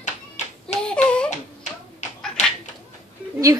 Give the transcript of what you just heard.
You.